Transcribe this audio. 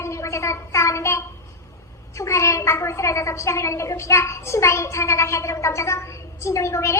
있는 곳에서 싸웠는데 총칼을 맞고 쓰러져서 피가 흘렀는데 그 피가 신발이 자자작 해들고 넘쳐서 진동이 고개를.